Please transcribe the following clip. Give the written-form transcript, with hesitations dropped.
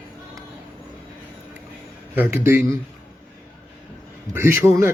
একদিন ভীষণ।